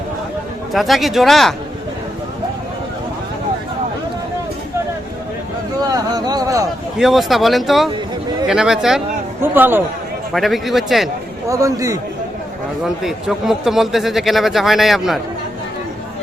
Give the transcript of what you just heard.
চাচা কি জোড়া? কি অবস্থা বলেন তো কেনা বেচার? খুব ভালো। কয়টা বিক্রি করছেন? অগন্তি। অগন্তি। চোখ মুখ তো বলতেছে যে কেনা বেচা হয় নাই আপনার।